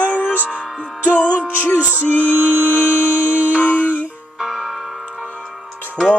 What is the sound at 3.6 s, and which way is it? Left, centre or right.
Music, left.